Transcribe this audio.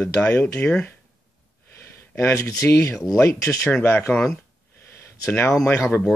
The diode here. And as you can see, light just turned back on. So now my hoverboard.